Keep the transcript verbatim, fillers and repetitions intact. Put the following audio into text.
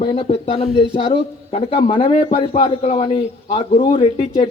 పైన పెత్తనం చేశారు కనుక మనమే పరిపాలకులమని ఆ గురువు రెడ్డి.